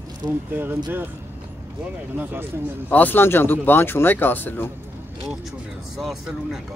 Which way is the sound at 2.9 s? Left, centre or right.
Left.